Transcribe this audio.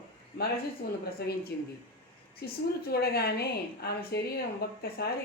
మగ శిశువును ప్రసవించింది. శిశువును చూడగానే ఆమె శరీరం ఒక్కసారి.